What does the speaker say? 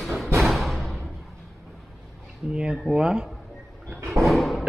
ये हुआ।